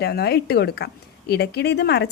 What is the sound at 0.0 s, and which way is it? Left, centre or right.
A woman's voice, left.